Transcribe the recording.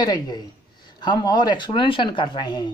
रहिए, हम और एक्सप्लेनेशन कर रहे हैं।